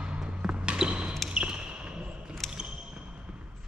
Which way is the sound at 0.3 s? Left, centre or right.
Right.